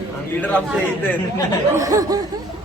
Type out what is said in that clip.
Leader आमचे इथे आहेत.